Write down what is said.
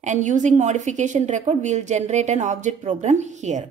And using modification record, we will generate an object program here.